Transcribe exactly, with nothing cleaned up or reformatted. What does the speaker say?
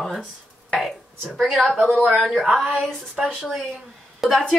Promise. Alright, so bring it up a little around your eyes, especially. So that's your